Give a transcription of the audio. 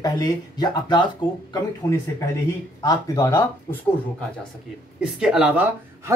पहले या अपराध को कमिट होने से पहले ही आपके द्वारा उसको रोका जा सके। इसके अलावा हर